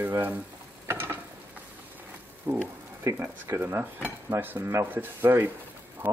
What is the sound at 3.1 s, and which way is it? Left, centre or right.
Speech, right.